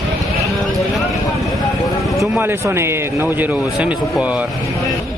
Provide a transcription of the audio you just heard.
4401, નવ જીરું semi super.